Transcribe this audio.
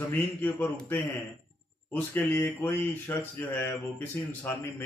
ज़मीन के ऊपर उगते हैं, उसके लिए कोई शख्स जो है वो किसी इंसानी।